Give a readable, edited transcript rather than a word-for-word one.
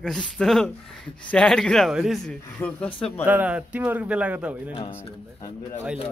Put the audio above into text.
कस्तो स्याड कुरा हो नि। कसम। तर तिमीहरूको बेलाको त होइन नि त्यसो भन्दा। हामी बेलाको। अहिले।